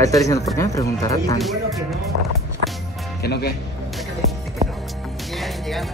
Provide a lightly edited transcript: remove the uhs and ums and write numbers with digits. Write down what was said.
Ahí está diciendo, ¿por qué me preguntará tanto? Bueno que no. ¿Que no qué? Ya que me dijiste que no. Llegando.